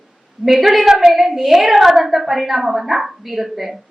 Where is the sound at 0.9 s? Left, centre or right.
Right.